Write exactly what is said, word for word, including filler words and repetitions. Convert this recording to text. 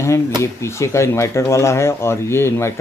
हैं। ये पीछे का इन्वर्टर वाला है और ये इन्वर्टर।